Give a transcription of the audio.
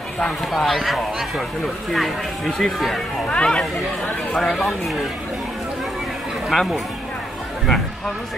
ตามสไตล์ของสวนสนุกที่มีชื่อเสียงของทั่วโลกเนี่ยเราจะต้องมี ม้าหมุน นะความรู้สึก